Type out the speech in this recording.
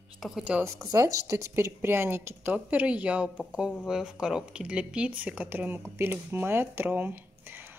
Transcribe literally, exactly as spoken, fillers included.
Что хотела сказать, что теперь пряники-топперы я упаковываю в коробки для пиццы, которые мы купили в метро.